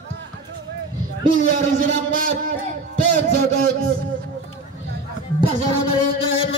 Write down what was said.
Milyari Sinangmat. 10 seconds. Basa na rin.